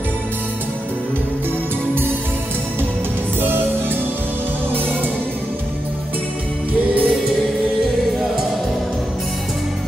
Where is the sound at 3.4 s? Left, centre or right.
Right.